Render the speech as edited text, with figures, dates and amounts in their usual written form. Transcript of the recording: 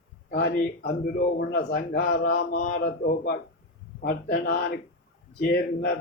కానీ అందులో ఉన్న సంఘారామాలతో పాటు పట్టణానికి జీర్ణ.